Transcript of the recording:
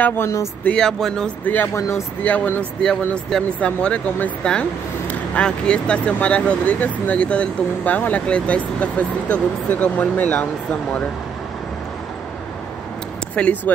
Buenos días, buenos días, buenos días, buenos días, buenos días, mis amores, ¿cómo están? Aquí está Xiomara Rodríguez, su negrita del tumbao, a la que le trae su cafecito dulce como el melao, mis amores. Feliz jueves.